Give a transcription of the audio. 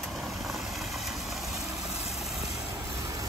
(no speech)